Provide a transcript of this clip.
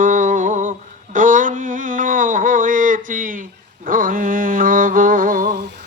ধন্য হয়েছি ধন্য গো।